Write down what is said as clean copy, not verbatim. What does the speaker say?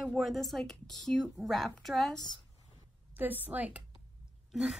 I wore this like cute wrap dress. This like